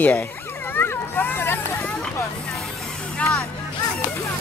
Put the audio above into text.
Jij.